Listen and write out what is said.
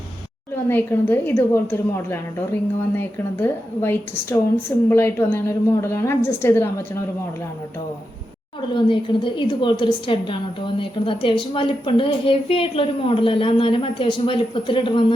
വന്നേക്കണത് ഇതുപോലത്തെ ഒരു മോഡലാണ് കേട്ടോ. റിങ് വന്നേക്കണത് വൈറ്റ് സ്റ്റോൺ സിമ്പിളായിട്ട് വന്നേക്കണ ഒരു മോഡലാണ്. അഡ്ജസ്റ്റ് ചെയ്തിടാൻ പറ്റുന്ന ഒരു മോഡലാണ് കേട്ടോ. മോഡൽ വന്നേക്കണത് ഇതുപോലത്തെ ഒരു സ്റ്റഡാണ് കേട്ടോ വന്നേക്കണത്. അത്യാവശ്യം വലിപ്പമുണ്ട്, ഹെവി ആയിട്ടുള്ളൊരു മോഡലല്ല, എന്നാലും അത്യാവശ്യം വലിപ്പത്തിലിടണമെന്ന്.